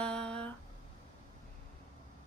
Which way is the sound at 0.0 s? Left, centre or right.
Centre.